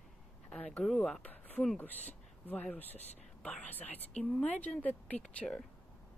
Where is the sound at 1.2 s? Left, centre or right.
Left.